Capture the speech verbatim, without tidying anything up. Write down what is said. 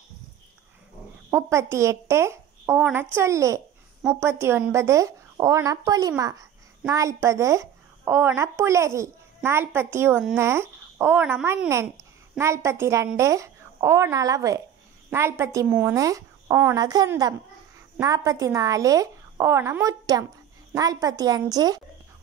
മുപ്പത്തിയെട്ട് ഓണച്ചൊല്ല്, മുപ്പത്തിയൊൻപത് ഓണപ്പൊലിമ, നാൽപ്പത് ഓണപ്പുലരി, നാൽപ്പത്തി ഒന്ന് ഓണമന്നൻ, നാൽപ്പത്തിരണ്ട് ഓണളവ്, നാൽപ്പത്തി മൂന്ന് ഓണഗന്ധം, നാൽപ്പത്തിനാല് ഓണമുറ്റം, നാൽപ്പത്തിയഞ്ച്.